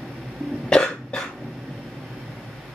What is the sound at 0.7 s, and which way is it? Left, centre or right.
Cough, left.